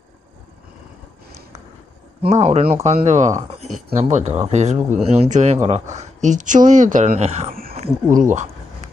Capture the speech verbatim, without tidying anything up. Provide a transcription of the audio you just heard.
まあ俺の勘では、何ぼやったか、フェイスブックよんちょう円やから、いっちょう円やったらね、売るわ。